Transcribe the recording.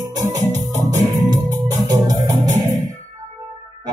(no speech)